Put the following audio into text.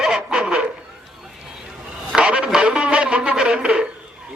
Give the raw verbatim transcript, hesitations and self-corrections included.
హక్కు ఉంది. కాబట్టి ధైర్యంగా ముందుకు రండి.